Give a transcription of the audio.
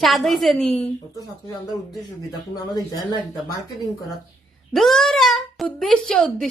স্বাদ হইছে নি? অত সাত করে আন্দার উদ্দেশ্য কিতা? কোনো আমাদের যায় না কিতা মার্কেটিং করা। দূর, উদ্দেশ্য।